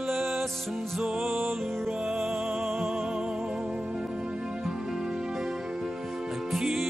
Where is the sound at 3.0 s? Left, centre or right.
Centre.